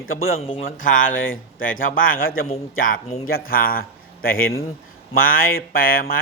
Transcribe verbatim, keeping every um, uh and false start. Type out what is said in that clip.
กระเบื้องมุงหลังคาเลย แต่ชาวบ้านเขาจะมุงจากมุงยะคา แต่เห็นไม้แปรไม้